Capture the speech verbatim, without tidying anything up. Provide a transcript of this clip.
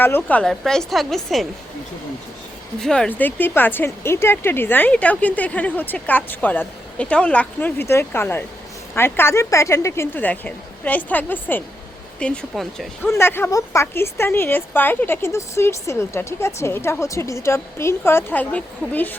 কালো colour, price থাকবে same. Viewers, দেখতেই পাচ্ছেন এটা একটা ডিজাইন, এটাও কিন্তু এখানে হচ্ছে কাজ করা, এটাও লাখনোর ভিতরে কালার, আর কাজের প্যাটার্নটা কিন্তু দেখেন, প্রাইস থাকবে সেম তিনশো পঞ্চাশ। এখন দেখাবো পাকিস্তানি ইন্সপায়ার্ড, এটা কিন্তু সুইট সিল্কটা, ঠিক আছে? এটা হচ্ছে ডিজিটাল প্রিন্ট করা থাকবে, খুবই।